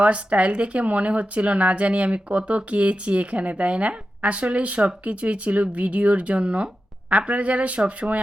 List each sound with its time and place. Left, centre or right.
0.0 s speech: right